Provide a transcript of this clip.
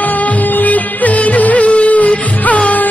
عودتني.